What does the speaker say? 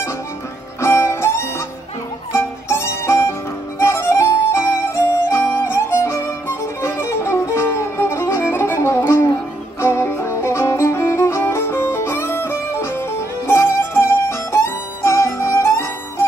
(no speech)